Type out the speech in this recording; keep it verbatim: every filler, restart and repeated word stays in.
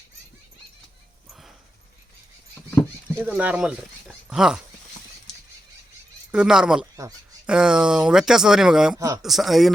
ಇದು ನಾರ್ಮಲ್ ರೀ. ಹಾಂ, ಇದು ನಾರ್ಮಲ್. ವ್ಯತ್ಯಾಸ ಅದ ನಿಮಗೆ. ಸ- ಈ.